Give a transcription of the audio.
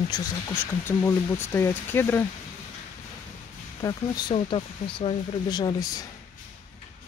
Ничего за окошком, тем более будут стоять кедры. Так, ну все, вот так вот мы с вами пробежались.